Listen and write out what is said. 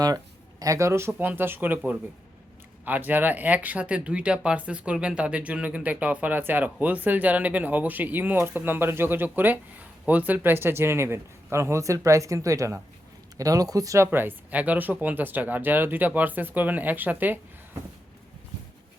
1150 করে পড়বে। আর যারা একসাথে দুইটা পারচেস করবেন তাদের জন্য কিন্তু একটা অফার আছে। আর হোলসেল যারা নেবেন অবশ্যই ইমো হোয়াটসঅ্যাপ নাম্বারে যোগাযোগ করে হোলসেল প্রাইসটা জেনে নেবেন, কারণ হোলসেল প্রাইস কিন্তু এটা না, এটা হলো খুচরা প্রাইস 1150 টাকা। আর যারা দুইটা পারচেস করবেন একসাথে।